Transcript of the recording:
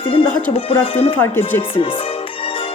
Daha çabuk bıraktığını fark edeceksiniz.